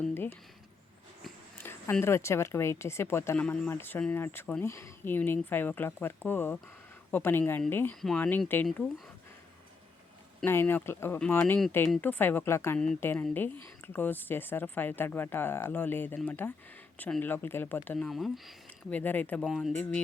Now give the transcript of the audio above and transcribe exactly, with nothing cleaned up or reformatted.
ఉంది. అందరూ వచ్చే వరకు వెయిట్ చేసి పోతున్నాం అనమాట. చూడండి, నడుచుకొని. Evening five ఓ clock వరకు ఓపెనింగ్ అండి. Morning ten to nine o'clock, morning ten to five o'clock అంతేనండి. క్లోజ్ చేస్తారు ఫైవ్ తర్వాత, అలో లేదనమాట. చూడండి, లోపలికి వెళ్ళిపోతున్నాము. వెదర్ అయితే బాగుంది.